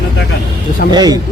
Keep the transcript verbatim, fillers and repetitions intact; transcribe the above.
এই।